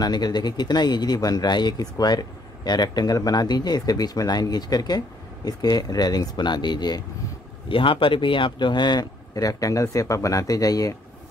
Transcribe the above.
बनाने के लिए देखिए कितना ईजिली बन रहा है। एक स्क्वायर या रेक्टेंगल बना दीजिए, इसके बीच में लाइन खींच करके इसके रेलिंग्स बना दीजिए। यहाँ पर भी आप जो है रेक्टेंगल शेप आप बनाते जाइए।